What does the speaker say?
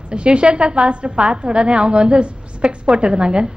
Sivasankar pastor பார்த்த உடனே அவங்க வந்து ஸ்பெக்ஸ் போட்டிருந்தாங்க.